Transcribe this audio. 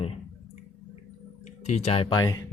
ที่จ่ายไป